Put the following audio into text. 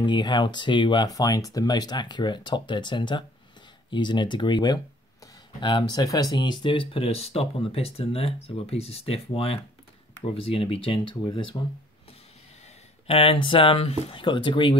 You how to find the most accurate top dead center using a degree wheel. So first thing you need to do is put a stop on the piston there. So we've got a piece of stiff wire. We're obviously going to be gentle with this one. And got the degree